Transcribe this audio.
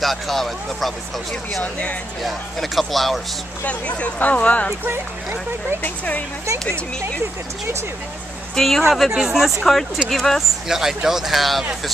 Com. They'll probably post it. You'll be on there. Yeah, in a couple hours. That'll be so fun. Oh, wow. Great, great, great, great. Thanks very much. Thank you. Good to meet you. Good to meet you. Do you have a business card to give us? You know, I don't have a physical.